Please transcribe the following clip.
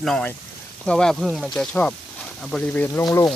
หน่อย เพื่อว่าผึ้งมันจะชอบบริเวณโล่งๆ